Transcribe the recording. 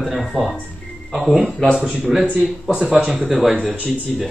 Către în față. Acum, la sfârșitul lecției, o să facem câteva exerciții de